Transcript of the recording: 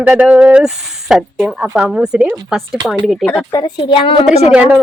Brothers. സത്യം. അപ്പൊ അമ്മൂസിന് first point കിട്ടി. ഉത്തരം ശരിയാണോ? ഉത്തരം ശരിയാണോ?